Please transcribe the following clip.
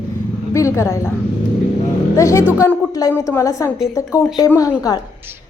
Bill करायला. तर हे दुकान कुठलं आहे मी तुम्हाला सांगते, तर कवठे महांकाळ.